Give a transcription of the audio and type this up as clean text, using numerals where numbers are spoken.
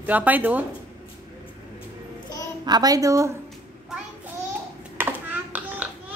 Itu apa itu? Apa itu?